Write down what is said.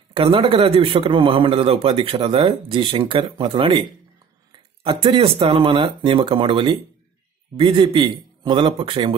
ಕರ್ನಾಟಕ ರಾಜ್ಯ ವಿಶ್ವಕರ್ಮ ಮಹಾಮಂಡಲದ ಉಪಾಧ್ಯಕ್ಷರಾದ ಜಿ ಶಂಕರ್ ಮಾತನಾಡಿ, ಅಚ್ಚರಿಯ ಸ್ಥಾನಮಾನ ನೇಮಕ ಮಾಡುವಲ್ಲಿ ಬಿಜೆಪಿ ಮೊದಲ ಪಕ್ಷ ಎಂಬುದು.